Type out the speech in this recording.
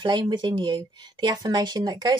Flame Within You. The affirmation that goes